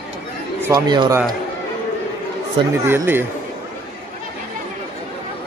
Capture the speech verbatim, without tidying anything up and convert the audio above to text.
ಸ್ವಾಮಿಯವರ ಸನ್ನಿಧಿಯಲ್ಲಿ.